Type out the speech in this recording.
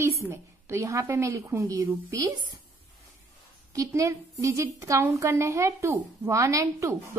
में। तो यहाँ पे मैं लिखूंगी रुपीस। कितने डिजिट काउंट करने हैं? 2, 1 एंड 2।